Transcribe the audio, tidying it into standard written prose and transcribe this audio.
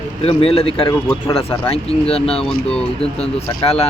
ತಿರ್ಗಾ ಮೇಲಧಿಕಾರಿಗಳು ಒತ್ತಡ ಸರ್, ರ್ಯಾಂಕಿಂಗನ್ನು ಒಂದು ಇದನ್ನು ತಂದು ಸಕಾಲ.